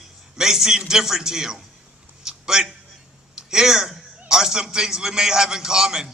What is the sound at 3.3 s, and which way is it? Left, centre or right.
A man's voice, centre.